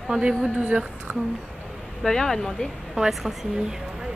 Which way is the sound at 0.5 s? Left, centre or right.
Right.